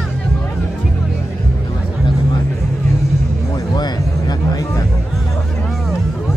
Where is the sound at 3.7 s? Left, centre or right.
Left.